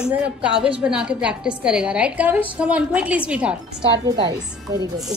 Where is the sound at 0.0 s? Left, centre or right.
Centre.